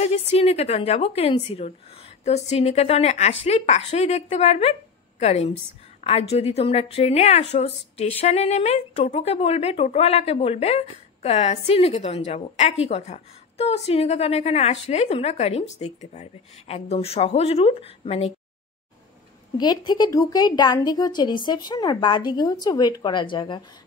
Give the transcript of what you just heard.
যে শ্রীনিকেতন যাব KNC road. তো শ্রীনিকেতনে আসলেই পাশেই দেখতে পারবে করিমস। আর যদি তোমরা ট্রেনে আসো, স্টেশনে নেমে টোটোকে বলবে, টোটোওয়ালাকে বলবে শ্রীনিকেতন যাব, একই কথা। তো শ্রীনিকেতন এখানে আসলেই তোমরা করিমস দেখতে পারবে। একদম সহজ রুট, মানে গেট থেকে ঢুকেই ডান দিকে হচ্ছে রিসেপশন আর বাঁ দিকে হচ্ছে ওয়েট করার জায়গা।